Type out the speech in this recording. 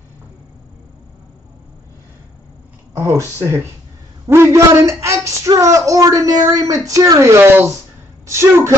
Oh, sick. We've got an extraordinary materials 2